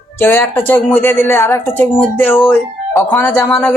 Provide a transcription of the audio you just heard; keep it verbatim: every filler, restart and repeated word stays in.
কেউ একটা চোখ মুদে দিলে আর একটা চোখ মুদে ওই ওখানে জামানা।